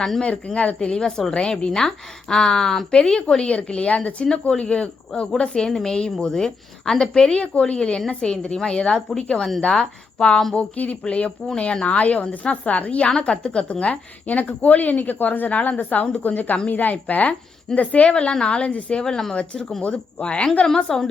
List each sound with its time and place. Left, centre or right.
0.2 s a woman's voice: left
5.7 s a woman's voice: centre
7.3 s a woman's voice: left; by 10.4 s centre
10.5 s a woman's voice: left
18.1 s a woman's voice: left
19.0 s a woman's voice: centre
19.8 s a woman's voice: left
20.8 s a woman's voice: centre